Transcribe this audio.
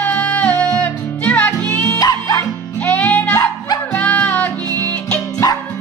Froggy, and I'm Froggy.